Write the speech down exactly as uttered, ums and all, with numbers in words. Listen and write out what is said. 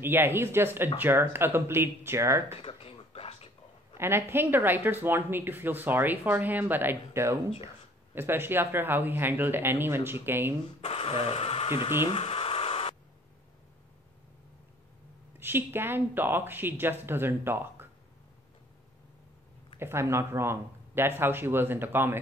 Yeah, he's just a jerk, a complete jerk. Pickup game of basketball. And I think the writers want me to feel sorry for him, but I don't. Jeff. Especially after how he handled Annie when she came, uh, to the team. She can talk, she just doesn't talk. If I'm not wrong. That's how she was in the comic.